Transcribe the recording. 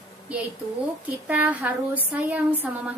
Yaitu kita harus sayang sama makhluk.